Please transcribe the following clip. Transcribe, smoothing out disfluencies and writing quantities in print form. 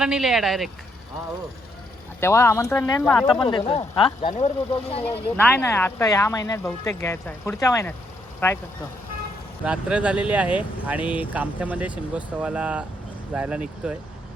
Direct. तेव्हा आमंत्रण नाही, मग आता पण देतो. हा. जानेवारीत होतो की? नाही, आता ह्या महिन्यात बहुतेक घ्यायचं आहे, पुढच्या महिन्यात ट्राय करतो. रात्र झालेली आहे आणि कामठ्यामध्ये शिमगोत्सवाला जायला निघतोय.